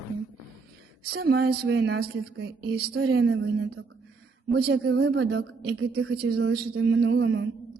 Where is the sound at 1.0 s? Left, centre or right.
Right.